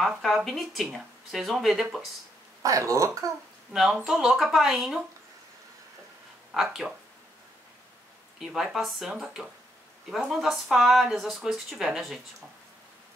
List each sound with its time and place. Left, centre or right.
0.5 s speech: centre
2.6 s speech: right
3.7 s speech: centre
6.5 s speech: centre
8.4 s speech: centre